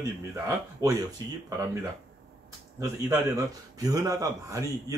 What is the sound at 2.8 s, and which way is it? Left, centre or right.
Speech, centre.